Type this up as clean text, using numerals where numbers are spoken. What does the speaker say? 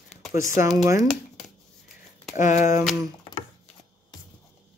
For someone.